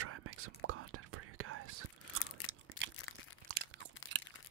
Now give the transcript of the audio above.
Try and make some content for you guys.